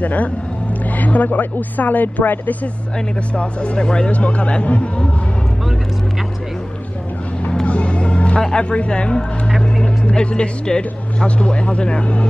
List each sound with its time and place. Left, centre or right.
0.0 s speech: left
3.3 s speech: left
7.6 s music: left
10.0 s speech: left